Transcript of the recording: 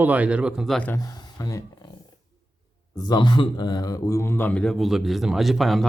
Olayları bakın zaten hani zaman uyumundan bile bulabiliriz, değil mi? Acıpayam'da.